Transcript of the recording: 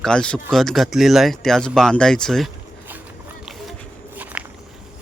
काल सुकत घातलेलं आहे, ते आज बांधायचं आहे.